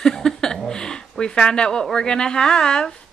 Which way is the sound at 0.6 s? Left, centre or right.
Centre.